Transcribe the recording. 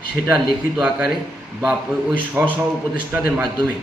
সেটা লিখিত আকারে বা ওই স্ব স্ব উপদেষ্টাদের মাধ্যমে।